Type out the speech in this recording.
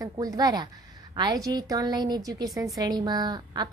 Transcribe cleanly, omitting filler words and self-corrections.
સંકુલ દ્વારા આયોજિત ઓનલાઈન એજ્યુકેશન શ્રેણીમાં આપ.